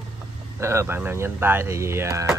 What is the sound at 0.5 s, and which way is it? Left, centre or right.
Speech, centre.